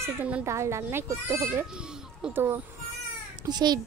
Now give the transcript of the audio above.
সেজন্য ডাল রান্নাই করতে হবে। তো সেই।